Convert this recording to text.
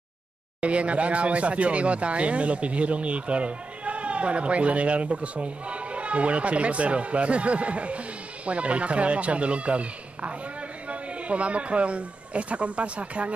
Bien ha pegado esa chirigota, ¿eh? Me lo pidieron y claro, no bueno, pues pude negarme porque son muy buenos chirigoteros, claro. Bueno, pues nos estamos echándole un cable. Ay. Pues vamos con esta comparsa, quedan.